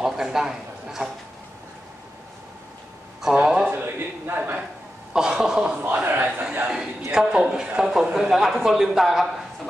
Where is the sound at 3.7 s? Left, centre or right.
Right.